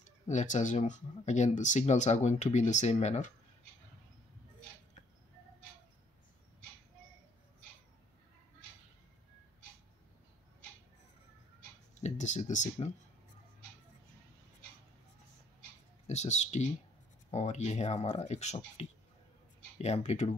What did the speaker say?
Let's assume again the signals are going to be in the same manner. This is the signal, this is t और ये है हमारा x of t। ये amplitude.